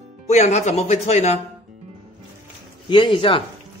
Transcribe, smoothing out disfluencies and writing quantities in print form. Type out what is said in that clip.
不然它怎么会脆呢？腌一下。